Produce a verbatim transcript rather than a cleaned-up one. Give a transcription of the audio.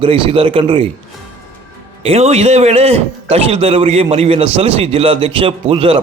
ಆಗ್ರಹಿಸಿದ್ದಾರೆ ಕಣ್ರಿ. ಏನು ಇದೇ ವೇಳೆ ತಹಶೀಲ್ದಾರ್ ಅವರಿಗೆ ಮನವಿಯನ್ನು ಸಲ್ಲಿಸಿ ಜಿಲ್ಲಾಧ್ಯಕ್ಷ ಪೂಜಾರ.